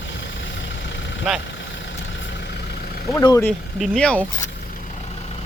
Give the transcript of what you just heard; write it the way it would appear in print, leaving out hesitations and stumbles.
ไหน ก็มาดูดิ ดินเหนียว